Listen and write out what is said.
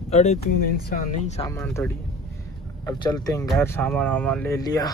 अरे तुम इंसान नहीं, सामान थोड़ी। अब चलते हैं घर, सामान वामान ले लिया।